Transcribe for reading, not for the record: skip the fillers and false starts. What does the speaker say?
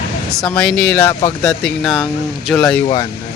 Sa Maynila pagdating ng July 1.